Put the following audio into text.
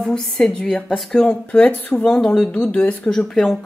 Vous séduire, parce qu'on peut être souvent dans le doute de est-ce que je plais encore.